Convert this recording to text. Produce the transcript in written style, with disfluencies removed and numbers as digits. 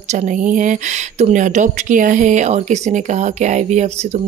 बच्चा नहीं है, तुमने अडॉप्ट किया है। और किसी ने कहा कि IVF से तुम।